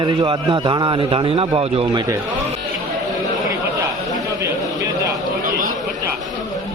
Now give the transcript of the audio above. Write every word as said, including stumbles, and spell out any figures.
જો આજના ધાણા અને ધાણીના ભાવ જોવા માટે. ઓગણીસ પચાસ, પંચોતેર, બે હજાર પચીસ પચાસ.